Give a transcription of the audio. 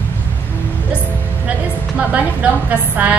Terus berarti banyak dong kesan.